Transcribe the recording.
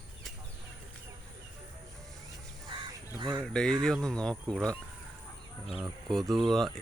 നമ്മൾ ഡെയിലി ഒന്ന് നോക്കൂടാ, കൊതുക.